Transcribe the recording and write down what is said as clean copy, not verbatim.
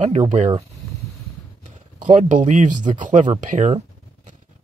Underwear. Claude believes the clever pair.